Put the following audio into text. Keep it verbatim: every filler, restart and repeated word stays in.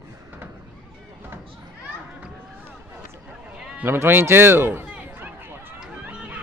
Number twenty-two.